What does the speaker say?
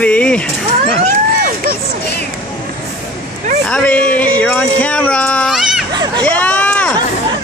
Abby, you're on camera. Yeah.